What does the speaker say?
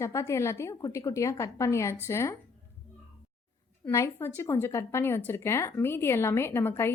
சப்பாத்தி எல்லாத்தையும் குட்டி குட்டியாக கட் பண்ணியாச்சு. நைஃப் வச்சு கொஞ்சம் கட் பண்ணி வச்சுருக்கேன். மீதி எல்லாமே நம்ம கை